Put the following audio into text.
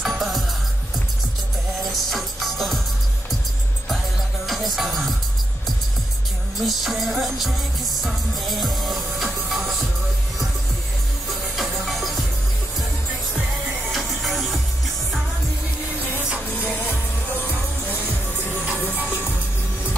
The baddest superstar, body like a race car. Can we share a drink or something?